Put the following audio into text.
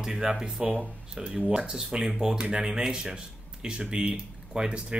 Did that before, so you successfully imported animations. It should be quite straightforward.